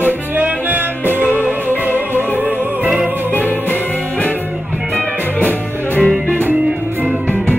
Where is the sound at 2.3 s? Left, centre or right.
Right.